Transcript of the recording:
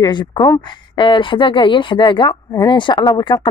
يعجبكم. الحداقه هي الحداقه. هنا ان شاء الله بغيت.